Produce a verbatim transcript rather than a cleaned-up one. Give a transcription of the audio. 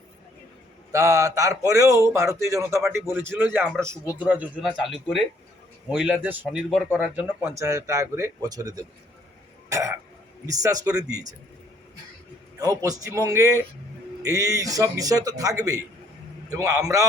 তা তারপরেও ভারতীয় জনতা পার্টি বলেছিল যে আমরা সুভদ্রা যোজনা চালু করে মহিলাদের স্বনির্ভর করার জন্য পঞ্চাশ হাজার টাকা করে বছরে দেব, বিশ্বাস করে দিয়েছেন। এবং পশ্চিমবঙ্গে এই সব বিষয় তো থাকবে এবং আমরা।